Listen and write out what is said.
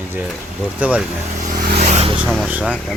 যে ধরতে পারি না, সমস্যা।